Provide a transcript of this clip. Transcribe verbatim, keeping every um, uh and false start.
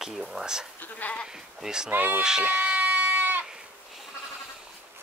Какие у нас весной вышли.